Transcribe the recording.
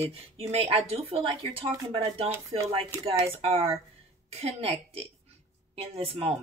I do feel like you're talking, but I don't feel like you guys are connected in this moment.